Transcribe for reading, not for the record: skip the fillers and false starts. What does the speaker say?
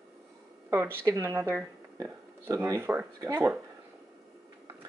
Oh, just give him another. Yeah. Suddenly 4. He's got 4.